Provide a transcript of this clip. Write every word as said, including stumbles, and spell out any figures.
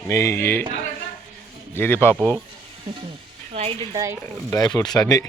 నెయ్యి, జీడిపప్పు, fried dry dry fruits అన్నీ.